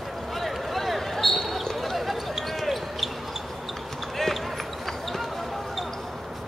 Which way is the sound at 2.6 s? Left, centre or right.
Centre.